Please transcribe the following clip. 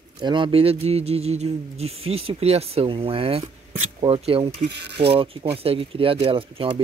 Ela é uma abelha de difícil criação, não é qualquer um que consegue criar delas, porque é uma abelha.